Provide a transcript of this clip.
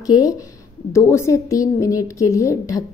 के 2 से 3 मिनट के लिए ढक।